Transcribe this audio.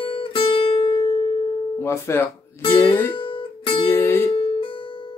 On va faire lié, lié.